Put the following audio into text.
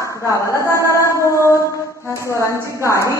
गावाला जाणार आहोत. ह्या स्वरांची गाणी.